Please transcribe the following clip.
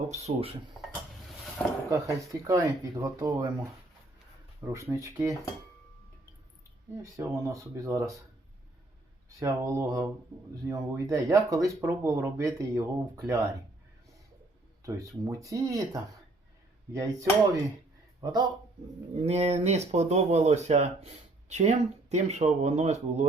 Обсушимо. Поки хай стікає, підготовимо рушнички. І все, воно собі зараз, вся волога з нього уйде. Я колись пробував робити його в клярі. Тобто в муці, там, в яйцьові. Воно не сподобалося чим? Тим, що воно було.